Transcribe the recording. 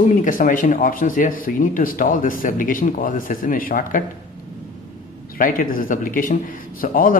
Many customization options here. So you need to install this application called the Sesame Shortcut. So right here, this is the application. So all the